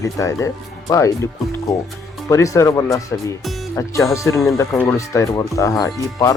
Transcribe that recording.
ನಡೀತಾ ಇದೆ. ಬಾ, ಇಲ್ಲಿ ಕೂತ್ಕೋ, ಪರಿಸರವನ್ನ ಸವಿ. ಹಚ್ಚ ಹಸಿರಿನಿಂದ ಕಂಗೊಳಿಸ್ತಾ ಇರುವಂತಹ ಈ ಪಾರ್ಕ್.